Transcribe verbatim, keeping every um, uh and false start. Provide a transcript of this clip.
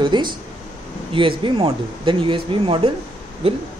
To this U S B module. Then U S B module will